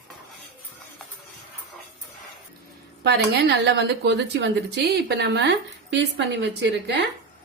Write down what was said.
பாருங்க, நல்லா வந்து கொதிச்சு வந்துருச்சு. இப்ப நம்ம பீஸ் பண்ணி வச்சிருக்க.